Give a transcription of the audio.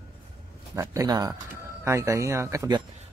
Đấy, đây là hai cái cách phân biệt.